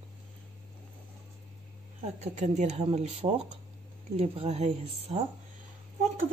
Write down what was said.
هكا كنديرها من الفوق، اللي بغاها يهزها. ونقدر.